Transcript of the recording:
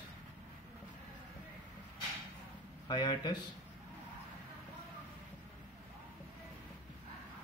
Hiatus.